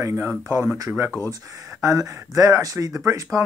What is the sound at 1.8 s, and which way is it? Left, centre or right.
Speech, right.